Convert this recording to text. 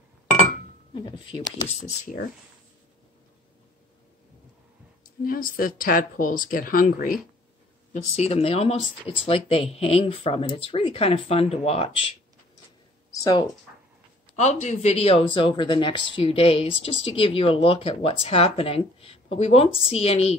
I got a few pieces here. And as the tadpoles get hungry, you'll see them. They almost, it's like they hang from it. It's really kind of fun to watch. So I'll do videos over the next few days just to give you a look at what's happening, but we won't see any